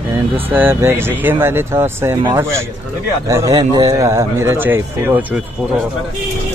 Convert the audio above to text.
این دوست بلژیکی ولی تا 3 March هند و می‌ره جیپور و جودپور و.